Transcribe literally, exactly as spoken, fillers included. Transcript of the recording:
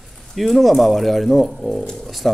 いうのが、まあ、我々のスタン。